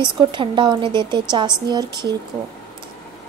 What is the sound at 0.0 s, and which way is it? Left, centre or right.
A woman's voice, centre.